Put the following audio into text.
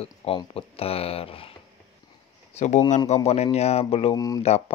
komputer. Sehubungan komponennya belum dapat.